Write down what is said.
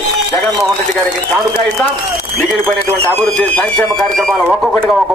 జగన్మోహన్ రెడ్డి గారికి కానుక ఇద్దాం. మిగిలిపోయినటువంటి అభివృద్ధి సంక్షేమ కార్యక్రమాలు ఒక్కొక్కటిగా.